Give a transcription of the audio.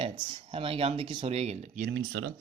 Evet, hemen yandaki soruya gelelim. 20. soru.